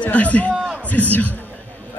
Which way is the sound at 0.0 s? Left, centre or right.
Left.